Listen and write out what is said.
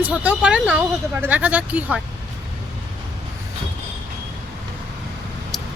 হতেও পারে, নাও হতে পারে, দেখা যাক কি হয়।